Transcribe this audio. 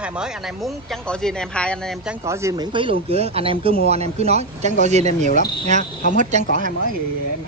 Hai mới anh em muốn trắng cỏ zin em hai anh em trắng cỏ zin miễn phí luôn, cứ anh em cứ mua anh em cứ nói trắng cỏ zin em nhiều lắm nha. Không hết trắng cỏ hai mới thì em.